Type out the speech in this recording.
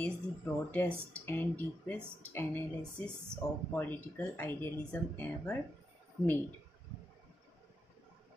Is the broadest and deepest analysis of political idealism ever made.